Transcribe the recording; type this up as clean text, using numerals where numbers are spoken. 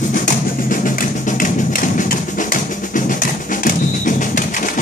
(no speech)